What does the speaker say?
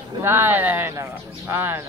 لا اله الا الله.